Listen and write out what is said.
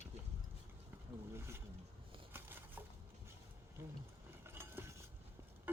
아이고, 왜 이렇게.